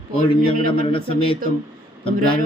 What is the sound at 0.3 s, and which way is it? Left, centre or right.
Speech, left.